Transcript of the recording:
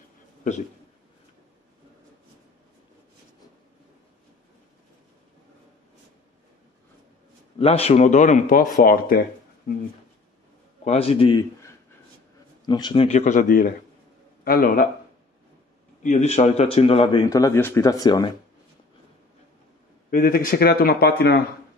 Così. Lascia un odore un po' forte, quasi di... non so neanche io cosa dire. Allora, io di solito accendo la ventola di aspirazione. Vedete che si è creata una patina.